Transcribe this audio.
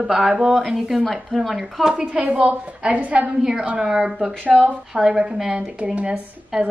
Bible, and you can like put them on your coffee table. I just have them here on our bookshelf. Highly recommend getting this as